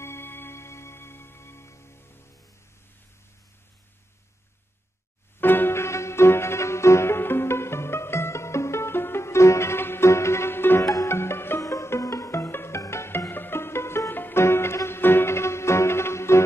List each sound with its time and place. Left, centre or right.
0.0 s music: left
5.4 s music: left
10.8 s music: left
11.1 s music: left
11.6 s music: left
12.4 s music: left
13.3 s music: left